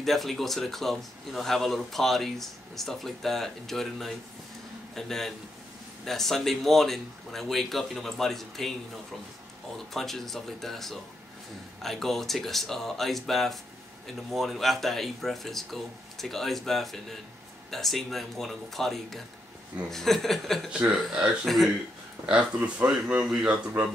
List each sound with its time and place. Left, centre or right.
0.0 s speech: centre
9.9 s speech: centre
22.2 s speech: centre